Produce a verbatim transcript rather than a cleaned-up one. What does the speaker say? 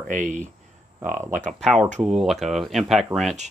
A uh, like a power tool, like a impact wrench.